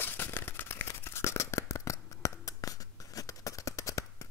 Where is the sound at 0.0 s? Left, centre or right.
Left.